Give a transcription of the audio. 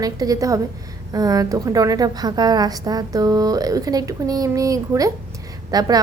অনেকটা যেতে হবে, তো ওখানটা অনেকটা ফাঁকা রাস্তা, তো ওইখানে একটুখানি এমনি ঘুরে তারপরে।